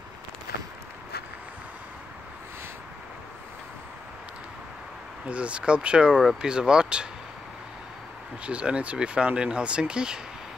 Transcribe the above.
There's a sculpture or a piece of art which is only to be found in Helsinki.